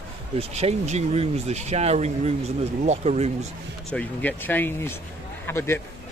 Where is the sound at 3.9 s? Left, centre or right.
Centre.